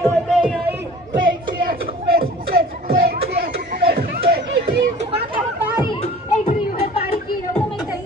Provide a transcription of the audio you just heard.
Nem aí, leite S com B, com C, com leite S com B, com C. Ei, Cris, vaca, repare. Ei, Grio, repare que eu também tenho.